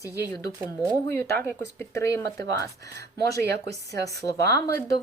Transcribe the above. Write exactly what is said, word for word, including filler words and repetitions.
Цією допомогою, так, якось підтримати вас, може, якось словами до.